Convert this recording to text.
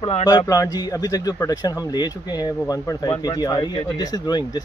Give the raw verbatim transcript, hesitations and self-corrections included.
Plant पर plant जी अभी तक जो प्रोडक्शन हम ले चुके हैं वो one point five के जी आ रही है और this is growing this।